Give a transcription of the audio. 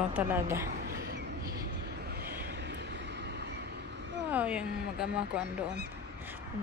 Talaga. Wow, yung mag-ama ko andoon.